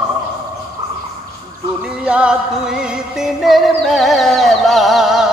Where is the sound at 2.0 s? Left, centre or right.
Centre.